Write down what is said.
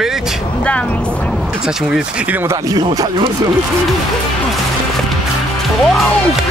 Pobediti? Da, mislim. Sad ćemo vidjeti. Idemo dalje, idemo dalje, brzo. Wow!